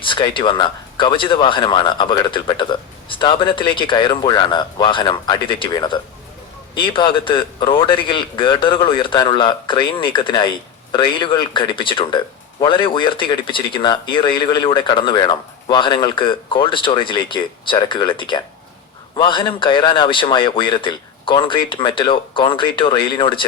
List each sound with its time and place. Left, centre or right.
0.0 s a man's voice: left